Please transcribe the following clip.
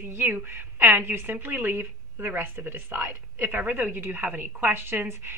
You, and you simply leave the rest of it aside. If ever though you do have any questions,